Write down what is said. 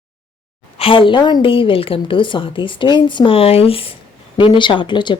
Hello అండి, welcome to Swathi's twin smiles. నిన్న షార్ట్లో.